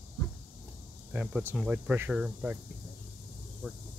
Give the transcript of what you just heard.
Then put some light pressure back. Work.